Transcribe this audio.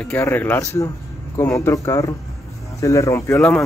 Hay que arreglárselo, como otro carro. Se le rompió la